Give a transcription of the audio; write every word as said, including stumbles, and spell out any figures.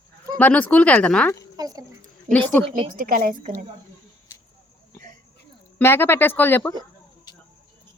మరి నువ్వు స్కూల్కి వెళ్తానా? వెళ్తున్నా. నీ స్కూల్ లిప్స్టిక్ అలా వేసుకునేది. మేకప్ పెట్టేసుకోవాలి చెప్పు.